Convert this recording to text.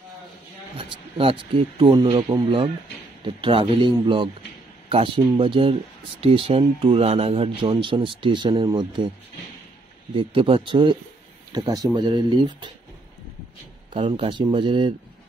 আজকে একটু অন্যরকম ব্লগ, এটা travelling blog. Kasimbazar station to Ranaghat junction স্টেশনের মধ্যে দেখতে পাচ্ছ এটা কাশিমবাজারের লিফট, কারণ কাশিমবাজারের।